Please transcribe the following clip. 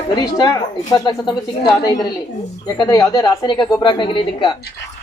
ಗರಿಷ್ಠ 20 ಲಕ್ಷ ತನಕ ಸಿಗುತ್ತೆ ಆದಾಯ ಇದರಲ್ಲಿ. ಯಾಕಂದ್ರೆ ಯಾವುದೇ ರಾಸಾಯನಿಕ ಗೊಬ್ಬರ ಹಾಕಂಗಿಲ್ಲ ಇದಕ್ಕೆ.